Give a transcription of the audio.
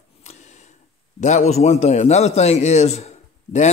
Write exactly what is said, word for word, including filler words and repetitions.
That was one thing. Another thing is Dan.